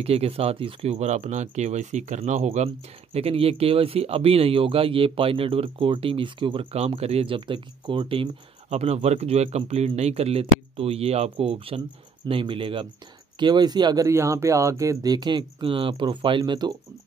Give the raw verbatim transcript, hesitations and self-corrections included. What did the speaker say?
के साथ इसके ऊपर अपना के वाई सी करना होगा। लेकिन ये के वाई सी अभी नहीं होगा, ये पाई network core team इसके ऊपर काम कर रही है। जब तक कोर टीम अपना वर्क जो है कंप्लीट नहीं कर लेती तो ये आपको ऑप्शन नहीं मिलेगा। के वाई सी अगर यहाँ पे आके देखें प्रोफाइल में तो।